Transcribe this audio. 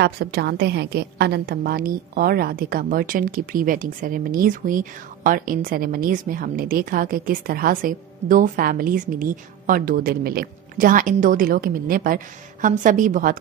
आप सब जानते हैं कि अनंत अंबानी और राधिका मर्चेंट की pre wedding ceremonies हुई और इन सेरेमनीज में हमने देखा कि किस तरह से दो फैमिलीज मिली और दो दिल मिले, जहां इन दो दिलों के मिलने पर हम सभी बहुत।